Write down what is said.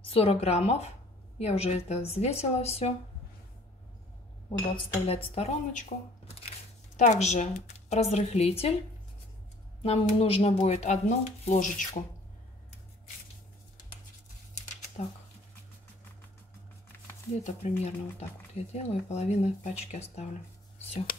40 граммов. Я уже это взвесила все. Буду отставлять в стороночку. Также разрыхлитель. Нам нужно будет одну ложечку. Так. Где-то примерно вот так вот я делаю. Половину пачки оставлю. Все.